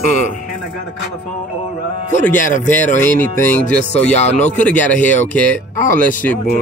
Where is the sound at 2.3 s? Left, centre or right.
Left.